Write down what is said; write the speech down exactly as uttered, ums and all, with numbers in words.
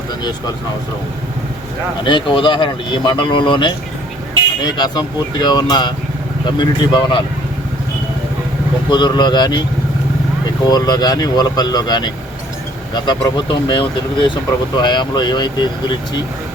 అర్థం చేసుకోవాల్సిన అవసరం ఉంది. అనేక ఉదాహరణలు ఈ మండలంలోనే అనేక అసంపూర్తిగా ఉన్న కమ్యూనిటీ భవనాలు కొంకుదురులో కానీ, ఎక్కువల్లో కానీ, ఊలపల్లిలో కానీ గత ప్రభుత్వం, మేము తెలుగుదేశం ప్రభుత్వ హయాంలో ఏమైతే నిధులు ఇచ్చి.